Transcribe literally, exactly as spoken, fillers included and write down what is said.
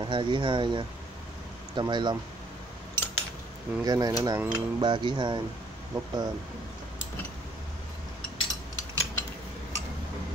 Hai ký hai nha, một trăm hai mươi lăm. Ừ, cái này nó nặng ba ký hai, Lotte.